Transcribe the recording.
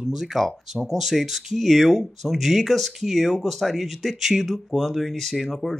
musical. São conceitos são dicas que eu gostaria de ter tido quando eu iniciei no acordeon.